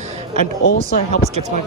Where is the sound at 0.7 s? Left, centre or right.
Left.